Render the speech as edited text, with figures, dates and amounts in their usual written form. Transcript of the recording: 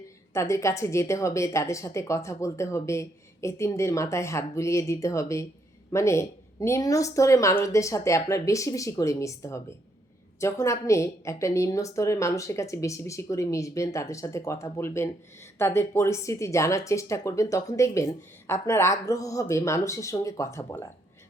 তাদের কাছে যেতে হবে, তাদের সাথে কথা বলতে হবে, এতিমদের মাথায় হাত বুলিয়ে দিতে হবে। মানে নিম্ন স্তরের মানুষদের সাথে আপনার বেশি বেশি করে মিশতে হবে। যখন আপনি একটা নিম্ন স্তরের মানুষের কাছে বেশি বেশি করে মিশবেন, তাদের সাথে কথা বলবেন, তাদের পরিস্থিতি জানার চেষ্টা করবেন, তখন দেখবেন আপনার আগ্রহ হবে মানুষের সঙ্গে কথা বলার।